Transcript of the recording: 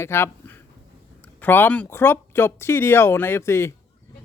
นะครับ พร้อมครบจบที่เดียวใน FC.